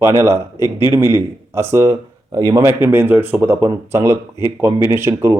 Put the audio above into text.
पाण्याला 1-1.5 मिली असं इमामॅक्टिन बेन्झॉईटसोबत आपण चांगलं हे कॉम्बिनेशन करून.